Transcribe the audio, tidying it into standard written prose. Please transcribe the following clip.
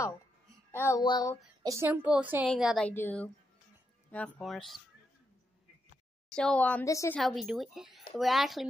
Oh, well, a simple thing that I do, of course. So, this is how we do it. We're actually